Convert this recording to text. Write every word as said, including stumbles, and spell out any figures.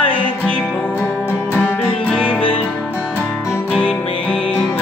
I keep on believing you need me.